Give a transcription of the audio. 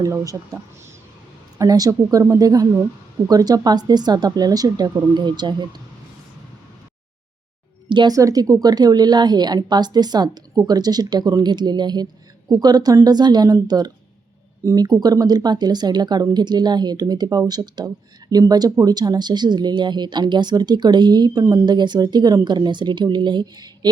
लावू शकता. आणि अशा कुकरमध्ये घालून कुकरच्या 5 ते 7 आपल्याला शिट्ट्या करून घ्यायच्या आहेत. गॅसवरती कुकर ठेवलेला आहे आणि 5 ते 7 कुकरच्या शिट्ट्या करून घेतलेल्या आहेत. कुकर थंड झाल्यानंतर मी कुकरमधील पातेलं साईडला काढून घेतलेलं आहे. तुम्ही ते पाहू शकता. लिंबाच्या फोडी छान अशा शिजलेल्या आहेत आणि गॅसवरती कढई पण मंद गॅसवरती गरम करण्यासाठी ठेवलेली आहे.